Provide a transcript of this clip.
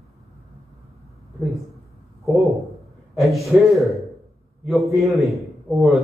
Please go and share your feeling or.